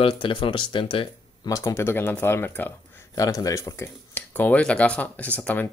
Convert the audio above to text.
El teléfono resistente más completo que han lanzado al mercado. Y ahora entenderéis por qué. Como veis, la caja es exactamente